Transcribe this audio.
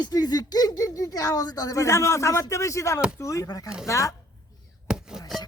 King king king কি আওয়াজ হইতাছে। তুই জানোস, আমার থেকে বেশি জানোস তুই না।